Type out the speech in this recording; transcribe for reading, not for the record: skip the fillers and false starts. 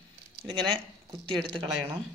ഇതിങ്ങനെ കുത്തിയെടുത്ത് കളയണം.